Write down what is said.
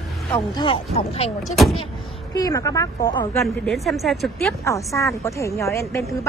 Tổng thể, tổng thành của chiếc xe. Khi mà các bác có ở gần thì đến xem xe trực tiếp, ở xa thì có thể nhờ bên thứ ba.